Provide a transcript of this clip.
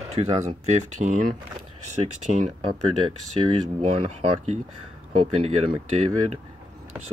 2015-16 Upper Deck Series 1 Hockey, hoping to get a McDavid. So.